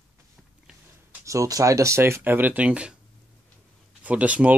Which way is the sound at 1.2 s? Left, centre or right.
Right.